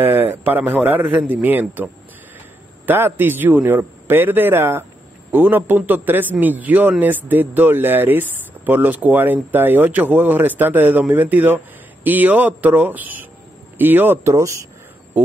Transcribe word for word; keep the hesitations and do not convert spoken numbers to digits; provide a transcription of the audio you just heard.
Eh, para mejorar el rendimiento. Tatis junior perderá uno punto tres millones de dólares por los cuarenta y ocho juegos restantes de dos mil veintidós y otros, y otros.